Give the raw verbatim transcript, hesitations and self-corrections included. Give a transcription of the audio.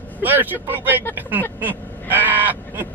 There she's pooping. Ah.